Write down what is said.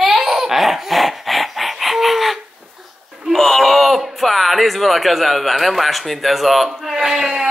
Hoppá, nézd, van a kezemben, nem más, mint ez a...